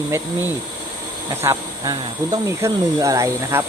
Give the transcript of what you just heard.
เม็ดมีด นะครับคุณต้องมีเครื่องมืออะไรนะครับ